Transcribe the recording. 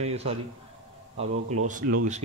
ये सारी। अब वो क्लोज लोग इसकी।